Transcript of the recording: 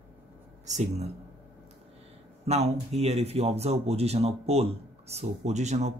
signal. Now here if you observe position of pole, so position of